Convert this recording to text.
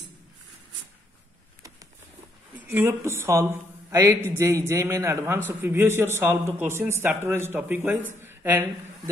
You have to solve IIT JEE, JEE Main Advanced previous year solved questions chapter wise, topic wise, and